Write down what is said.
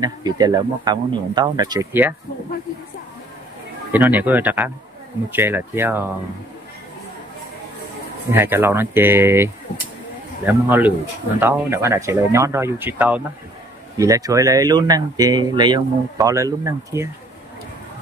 Nè, vì tiền lỡ mua khám nửa tao đặt chế thía thì nó này có đặt á mua chế là thía hai cái lò nó chế lỡ mua họ lử nó tao đã bắt đặt chế lời nhón đó yêu chỉ tao nó vì là chuối lấy luôn năng chế lấy ông mua có lấy luôn năng thía.